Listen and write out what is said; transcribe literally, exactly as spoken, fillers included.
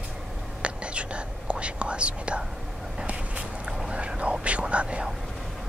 끝내주는 곳인 것 같습니다. 오늘 너무 피곤하네요.